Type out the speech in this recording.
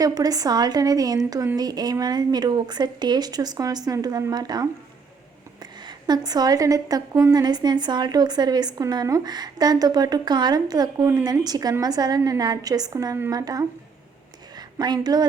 ఇప్పుడు సాల్ట్ అనేది ఎంత ఉంది ఏమనేది మీరు ఒకసారి టేస్ట్ చూసుకోవాల్సి ఉంటుంది అనమాట. నాకు సాల్ట్ అనేది తక్కువ ఉందనేసి నేను సాల్ట్ ఒకసారి వేసుకున్నాను. దాంతోపాటు కారం తక్కువ ఉందని చికెన్ మసాలా నేను యాడ్ చేసుకున్నాను అనమాట. మా ఇంట్లో.